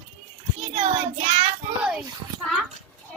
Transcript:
Roja Pushpa.